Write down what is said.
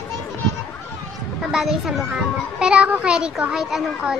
Mabagay sa mukha mo. Pero ako carry ko kahit anong color.